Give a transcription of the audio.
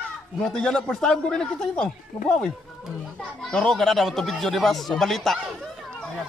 Buhat yana, first time ko rin nakita ito. Mabuhawi. Karo, kada daw ito video, di ba? Sa balita.